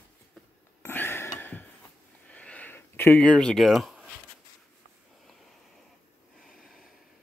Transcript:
2 years ago.